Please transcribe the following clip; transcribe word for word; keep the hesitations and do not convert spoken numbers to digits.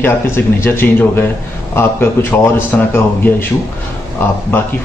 कि आपके signature change हो गए, आपका कुछ और इस तरह का हो गया इशू, आप बाकी।